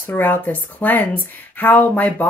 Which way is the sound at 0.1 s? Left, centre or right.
Left.